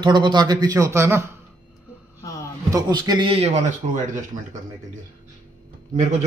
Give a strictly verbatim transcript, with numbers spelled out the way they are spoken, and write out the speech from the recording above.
थोड़ा बहुत आगे पीछे होता है ना, हाँ। तो उसके लिए ये वाला स्क्रू एडजस्टमेंट करने के लिए मेरे को।